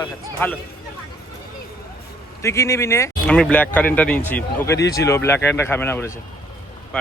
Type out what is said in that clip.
খাচ্ছি, ভালো। তুই কি নিবি নে? আমি ব্ল্যাক কারেন্টটা নিয়েছি, ওকে দিয়েছিল, ব্ল্যাক কারেন্টটা খাবে না বলেছে।